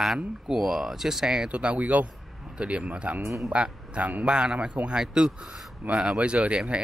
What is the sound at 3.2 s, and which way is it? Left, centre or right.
Speech, right.